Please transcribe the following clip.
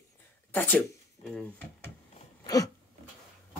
Tattoo.